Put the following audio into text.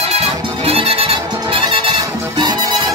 (no speech)